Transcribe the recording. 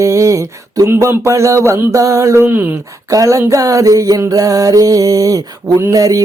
துன்பம் பல வந்தாலும் கலங்காதே என்றாரே. உன்னறி.